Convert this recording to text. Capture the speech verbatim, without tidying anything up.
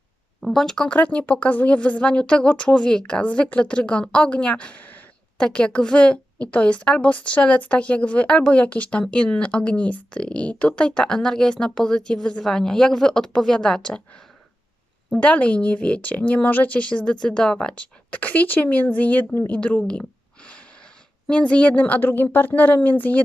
Bądź konkretnie pokazuje w wyzwaniu tego człowieka, zwykle trygon ognia, tak jak wy, i to jest albo strzelec, tak jak wy, albo jakiś tam inny ognisty. I tutaj ta energia jest na pozycji wyzwania. Jak wy odpowiadacie? Dalej nie wiecie, nie możecie się zdecydować. Tkwicie między jednym i drugim. Między jednym a drugim partnerem, między jednym